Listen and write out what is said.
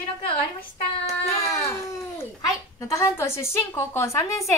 収録終わりました。はい、能登半島出身、高校3年生。